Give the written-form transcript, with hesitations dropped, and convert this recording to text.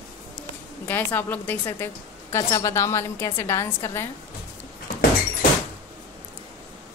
Guys आप लोग देख सकते हैं कच्चा बादाम वाले में कैसे डांस कर रहे हैं।